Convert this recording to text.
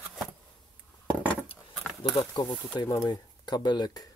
Dodatkowo tutaj mamy kabelek.